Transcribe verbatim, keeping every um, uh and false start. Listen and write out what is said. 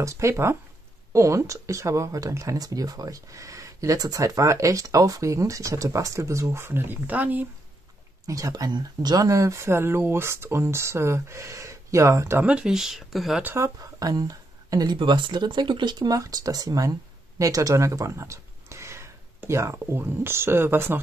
Loves Paper und ich habe heute ein kleines Video für euch. Die letzte Zeit war echt aufregend. Ich hatte Bastelbesuch von der lieben Dani. Ich habe ein Journal verlost und äh, ja, damit, wie ich gehört habe, ein, eine liebe Bastlerin sehr glücklich gemacht, dass sie mein Nature Journal gewonnen hat. Ja, und äh, was noch